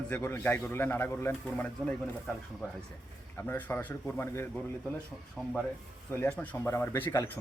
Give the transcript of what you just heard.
যে গরু গাই গরু লেন, আড়া গরু লেন, কোরবানির জন্য এগুলো এবার কালেকশন করা হয়েছে। আপনারা সরাসরি কোরবানি গরু নিতে হলে সোমবারে চলে আসবেন, সোমবারে আমার বেশি কালেকশন।